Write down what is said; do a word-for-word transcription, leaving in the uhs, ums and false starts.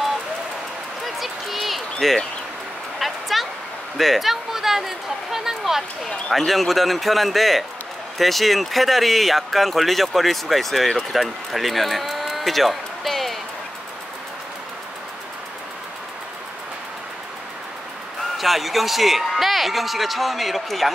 솔직히 예. 안장? 네. 안장보다는 더 편한 것 같아요. 안장보다는 편한데 대신 페달이 약간 걸리적거릴 수가 있어요. 이렇게 달, 달리면은. 음, 그죠? 네. 자, 유경씨. 네. 유경씨가 처음에 이렇게 양